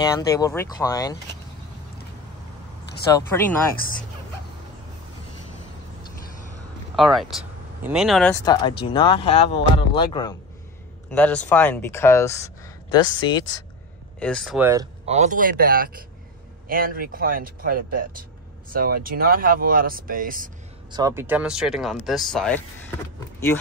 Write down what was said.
And they will recline. So pretty nice. Alright, you may notice that I do not have a lot of legroom. And that is fine because this seat is slid all the way back and reclined quite a bit. So I do not have a lot of space. So I'll be demonstrating on this side. You